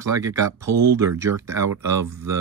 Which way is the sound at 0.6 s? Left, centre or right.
Right.